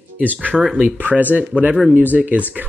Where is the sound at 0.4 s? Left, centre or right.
Right.